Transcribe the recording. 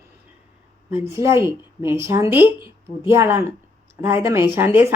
മനസ്സിലായി, മേശാന്തി പുതിയ ആളാണ്. അതായത് മേശാന്തിയെ.